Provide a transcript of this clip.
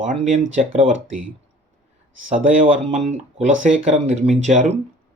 పాండ్యన్ చక్రవర్తి సదయవర్మన్ కులశేఖరన్ నిర్మించారు.